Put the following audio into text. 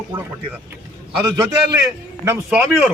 ಕೂಡ ಕೊಟ್ಟಿದ್ದಾರೆ. ಅದ್ರ ಜೊತೆಯಲ್ಲಿ ನಮ್ಮ ಸ್ವಾಮಿಯವರು.